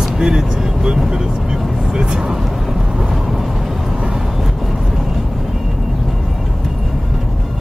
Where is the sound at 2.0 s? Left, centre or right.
Right.